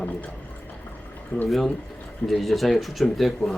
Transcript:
합니다. 그러면 이제 자기가 추첨이 됐구나.